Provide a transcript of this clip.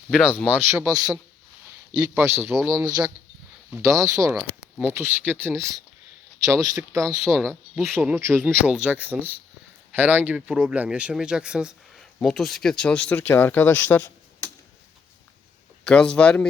Biraz marşa basın. İlk başta zorlanacak. Daha sonra motosikletiniz çalıştıktan sonra bu sorunu çözmüş olacaksınız. Herhangi bir problem yaşamayacaksınız. Motosiklet çalıştırırken arkadaşlar gaz vermeyin.